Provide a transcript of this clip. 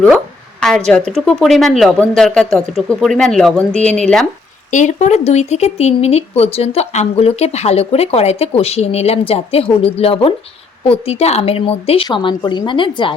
আর যতটুকু পরিমাণ লবণ দরকার ততটুকু পরিমাণ লবণ দিয়ে নিলাম। এরপরে 2 থেকে 3 মিনিট পর্যন্ত আমগুলোকে ভালো করে কড়াইতে কষিয়ে নিলাম, যাতে হলুদ লবণ প্রতিটা আমের মধ্যেই সমান পরিমাণে যায়।